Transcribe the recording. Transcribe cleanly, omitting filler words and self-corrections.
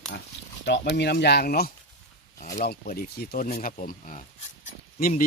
เจาะไม่มีน้ำยางเนาะ ลองเปิดอีกทีต้นหนึ่งครับผม นิ่มดี